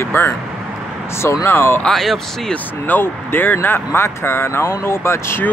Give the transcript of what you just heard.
Burnt. So no, IFC is no, they're not my kind. I don't know about you.